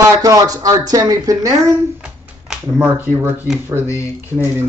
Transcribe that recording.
Blackhawks, Artemi Panarin. And a marquee rookie for the Canadiens,